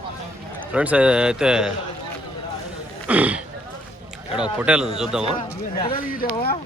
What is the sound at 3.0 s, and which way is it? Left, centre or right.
Speech, centre.